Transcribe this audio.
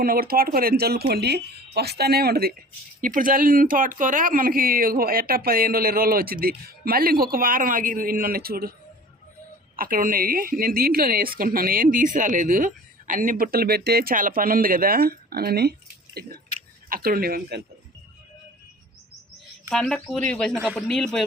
కూడా తోటకూర ఏం చల్లుకోండి, వస్తానే ఉంటుంది. ఇప్పుడు చల్లిన తోటకూర మనకి ఎట్టా 15 రోజులు 20 రోజులు వచ్చింది. మళ్ళీ ఇంకొక వారం ఆగి ఇన్ని ఉన్నాయి చూడు, అక్కడ ఉన్నాయి. నేను దీంట్లోనే వేసుకుంటున్నాను, ఏం తీసుకురాలేదు. అన్ని బుట్టలు పెడితే చాలా పని ఉంది కదా అని. అక్కడ ఉండే వంకాయలు. పండగ కూరి పోసినప్పుడు నీళ్ళు పోయి.